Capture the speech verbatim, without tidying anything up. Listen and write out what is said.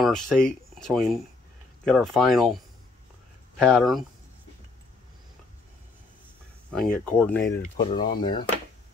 Our seat so we can get our final pattern. I can get coordinated to put it on there.